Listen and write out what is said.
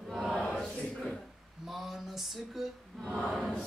मानसिक।